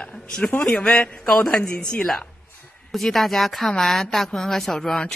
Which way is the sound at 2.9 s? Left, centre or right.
Centre.